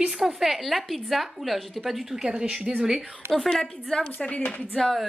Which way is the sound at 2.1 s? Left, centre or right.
Right.